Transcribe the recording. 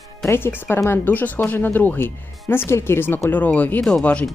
Третій експеримент дуже схожий на другий. Наскільки різнокольорове відео важить